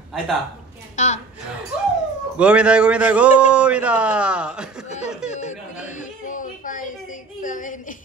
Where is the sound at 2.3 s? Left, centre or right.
Centre.